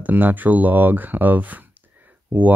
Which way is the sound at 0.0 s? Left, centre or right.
Right.